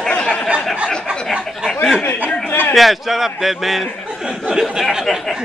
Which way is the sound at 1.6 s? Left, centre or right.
Right.